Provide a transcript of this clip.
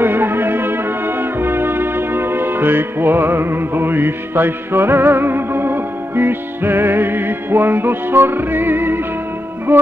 Sei quando estás chorando e sei quando sorris.